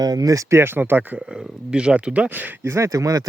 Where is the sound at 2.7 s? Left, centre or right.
Right.